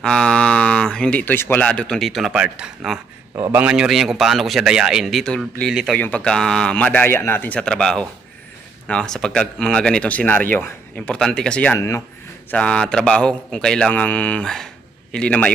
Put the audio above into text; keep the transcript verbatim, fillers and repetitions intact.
Ah, hindi ito eskwalado itong dito na part, no? So, abangan nyo rin yan kung paano ko siya dayain. Dito lilitaw yung pagka madaya natin sa trabaho, no? Sa pagka mga ganitong senaryo. Importante kasi yan, no? Sa trabaho kung kailangang hindi na.